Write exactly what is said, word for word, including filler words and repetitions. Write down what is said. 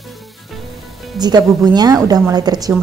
Jika bumbunya udah mulai tercium